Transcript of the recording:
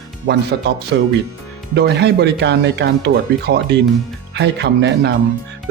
One Stop Service โดยให้บริการในการตรวจวิเคราะห์ดิน ให้คำแนะนำ